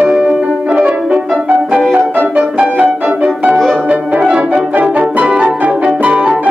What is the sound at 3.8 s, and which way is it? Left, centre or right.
French horn, right.